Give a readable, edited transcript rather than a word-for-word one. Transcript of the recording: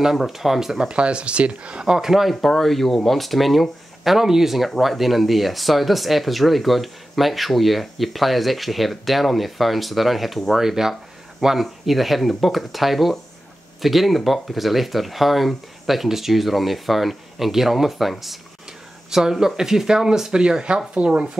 A number of times that my players have said, oh, can I borrow your monster manual? And I'm using it right then and there. So this app is really good. Make sure your players actually have it down on their phone so they don't have to worry about, one, either having the book at the table, forgetting the book because they left it at home. They can just use it on their phone and get on with things. So look, if you found this video helpful or informative,